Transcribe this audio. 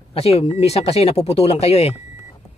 Kasi minsan kasi napuputulan kayo eh.